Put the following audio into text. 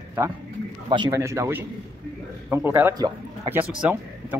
Tá? O baixinho vai me ajudar hoje. Vamos colocar ela aqui, ó. Aqui é a sucção. Então